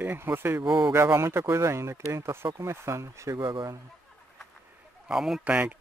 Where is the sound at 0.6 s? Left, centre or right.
Right.